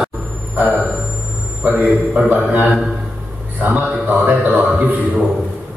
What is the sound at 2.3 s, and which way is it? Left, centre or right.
Speech, right.